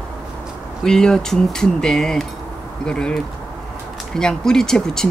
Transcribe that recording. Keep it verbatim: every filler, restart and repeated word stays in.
을려중투인데 이거를 그냥 뿌리채 붙이면.